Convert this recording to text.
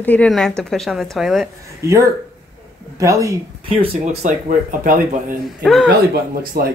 And I have to push on the toilet. Your belly piercing looks like where a belly button, and your belly button looks like.